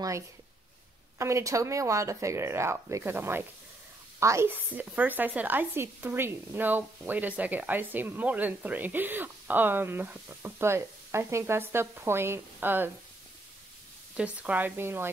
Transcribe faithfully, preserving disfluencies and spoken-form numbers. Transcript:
Like, I mean, it took me a while to figure it out because I'm like, I see, first I said, I see three. No, wait a second. I see more than three. Um, but I think that's the point of describing, like,